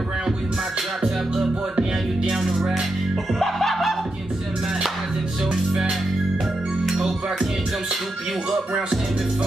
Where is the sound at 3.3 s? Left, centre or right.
Centre.